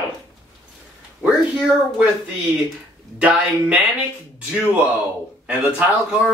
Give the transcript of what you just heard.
We're here with the Dynamic Duo, and the title card.